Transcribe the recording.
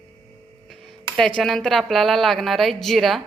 त्याच्यानंतर आपल्याला लागणार आहे जिरा.